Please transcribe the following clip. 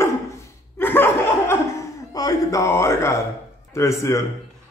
Ai, que da hora, cara. Terceiro.